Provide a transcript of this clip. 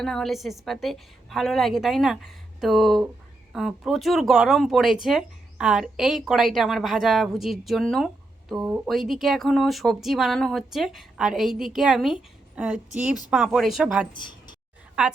না হলে শেষ পাতে ভালো লাগে, তাই না? তো প্রচুর গরম পড়েছে, আর এই কড়াইটা আমার ভাজা ভুজির জন্য। তো ওই দিকে এখনও সবজি বানানো হচ্ছে, আর এই দিকে আমি চিপস পাঁপড় এসব ভাজছি।